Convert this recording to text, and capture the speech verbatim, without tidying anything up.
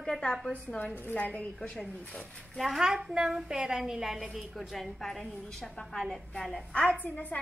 Pagkatapos nun, ilalagay ko siya dito. Lahat ng pera nilalagay ko dyan para hindi siya pakalat-kalat. At sinasabi